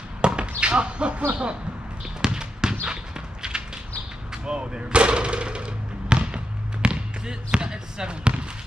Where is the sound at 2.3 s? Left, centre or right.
Centre.